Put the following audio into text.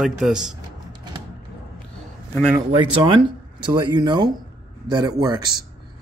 Like this. And then it lights on to let you know that it works.